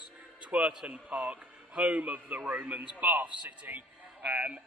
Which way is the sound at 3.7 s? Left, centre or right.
Right.